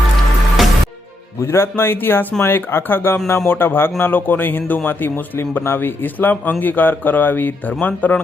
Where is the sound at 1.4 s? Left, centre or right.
Left.